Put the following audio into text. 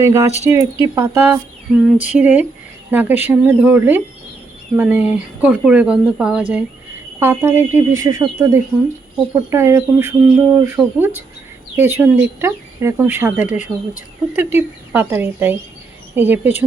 এই গাছটির একটি পাতা ছিঁড়ে নাকের সামনে ধরলে মানে কর্পূরের গন্ধ পাওয়া যায়। পাতার একটি বিশেষত্ব দেখুন, ওপরটা এরকম সুন্দর সবুজ, পেছন দিকটা এরকম সাদাটে সবুজ। প্রত্যেকটি পাতারই তাই। এই যে পেছন।